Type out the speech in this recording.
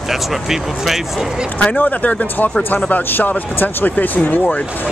That's what people pay for. I know that there had been talk for a time about Chavez potentially facing Ward.